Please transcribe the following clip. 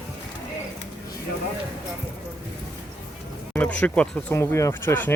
Mamy przykład, to co mówiłem wcześniej.